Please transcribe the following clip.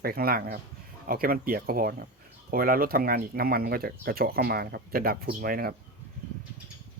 ไปข้างล่างนะครับ เอาแค่มันเปียกก็พอนะครับพอเวลารถทำงานอีกน้ำมันมันก็จะกระเชาะเข้ามานะครับ จะดักฝุ่นไว้นะครับ